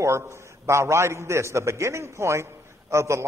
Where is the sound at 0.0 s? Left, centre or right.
Right.